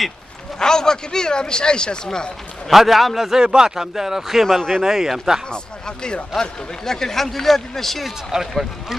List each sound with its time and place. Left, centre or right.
0.6 s speech: centre
2.7 s a man's voice: centre
3.3 s speech: centre
4.8 s speech: centre
5.5 s speech: left
8.3 s speech: centre